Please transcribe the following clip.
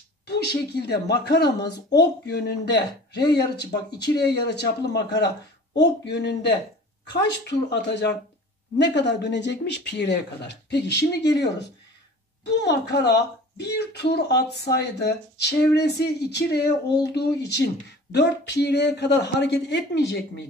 Bu şekilde makaramız ok yönünde R yarıçapı, bak 2R yarıçaplı makara ok yönünde kaç tur atacak? Ne kadar dönecekmiş? Pi R kadar. Peki şimdi geliyoruz. Bu makara bir tur atsaydı çevresi 2R olduğu için 4 pi R kadar hareket etmeyecek miydi?